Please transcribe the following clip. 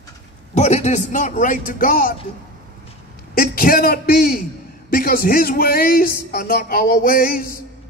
But it is not right to God. It cannot be, because his ways are not our ways.